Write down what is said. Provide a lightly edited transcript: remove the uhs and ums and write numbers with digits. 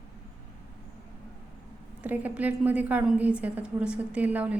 तर एका प्लेटमध्ये काढून घ्यायचं आहे. आता थोडंसं तेल लावलेलं.